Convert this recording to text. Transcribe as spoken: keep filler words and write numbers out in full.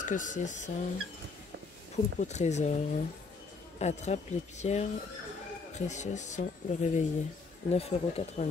Que c'est ça? Poulpe au trésor. Attrape les pierres précieuses sans le réveiller. neuf euros quatre-vingt-dix.